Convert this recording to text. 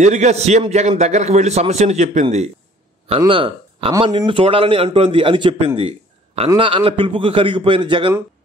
నేరుగా సీఎం జగన్ దగ్గరకు వెళ్లి సమస్యను చెప్పింది. అన్న, అమ్మ నిన్ను చూడాలని అంటోంది అని చెప్పింది. అన్న అన్న పిలుపుకు కరిగిపోయిన జగన్.